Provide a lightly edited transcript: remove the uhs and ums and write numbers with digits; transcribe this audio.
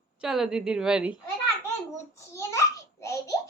চলো দিদির বাড়ি। আমি আগে গুছিয়ে না রেডি।